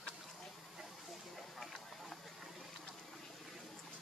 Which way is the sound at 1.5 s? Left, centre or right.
Centre.